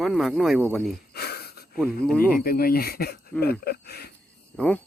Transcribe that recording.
มันหมากน้อยบ่บัดนี้ พุ่นเบิ่งดู อันนี้แฮงแต่หน่วยใหญ่ เอา